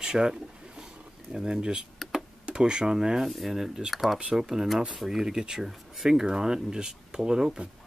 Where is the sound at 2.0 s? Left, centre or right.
Centre.